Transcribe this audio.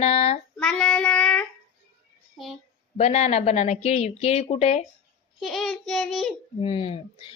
Banana. Banana, banana. केळी. केळी कुठे आहे? केळी.